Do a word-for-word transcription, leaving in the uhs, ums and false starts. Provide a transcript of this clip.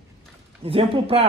Exemplo para